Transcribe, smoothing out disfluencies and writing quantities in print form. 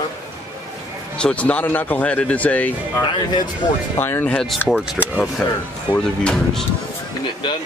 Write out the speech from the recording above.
So it's not a knucklehead, it is a Ironhead Sportster. Ironhead Sportster, okay, for the viewers. Isn't it done?